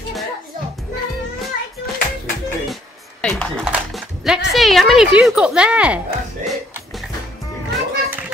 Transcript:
Lexi, how many have you got there? That's it.